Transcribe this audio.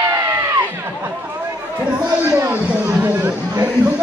Voor de vijfbaan.